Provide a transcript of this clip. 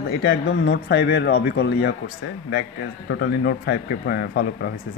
এটা একদম নোট 5-এর অবিকল ইয়া করছে, back totally note 5কে follow করা হয়েছে।